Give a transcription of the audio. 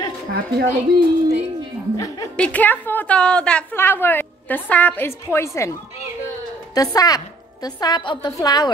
Happy Halloween. Be careful though, that flower, the sap is poison. The sap of the flower.